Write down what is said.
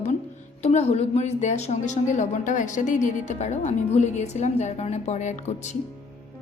তোমরা হলুদ মরিচ দেওয়ার সঙ্গে সঙ্গে লবণটাও একসাথেই দিয়ে দিতে পারো, আমি ভুলে গিয়েছিলাম, যার কারণে পরে অ্যাড করছি।